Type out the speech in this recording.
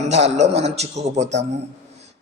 బంధాల్లో మనం చిక్కుకుపోతాము.